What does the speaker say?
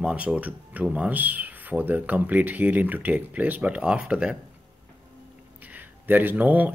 Months or to 2 months for the complete healing to take place. But after that, there is no